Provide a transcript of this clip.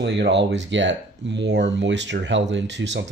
You're going to always get more moisture held into something.